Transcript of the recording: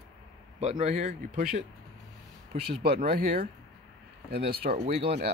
Button right here, you push it, push this button right here, and then start wiggling at